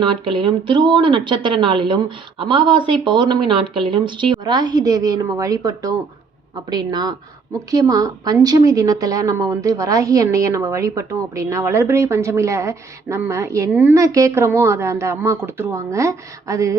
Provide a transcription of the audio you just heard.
நாட்களிலும், திருவோண நட்சத்திர நாளிலும், அமாவாசை பௌர்ணமி நாட்களிலும் ஸ்ரீ வராகி தேவியை நம்ம வழிபட்டோம் அப்படின்னா, முக்கியமாக பஞ்சமி தினத்தில் நம்ம வந்து வராகி அன்னையை நம்ம வழிபட்டோம் அப்படின்னா, வளர்பிறை பஞ்சமியில் நம்ம என்ன கேட்குறோமோ அதை அந்த அம்மா கொடுத்துருவாங்க. அது.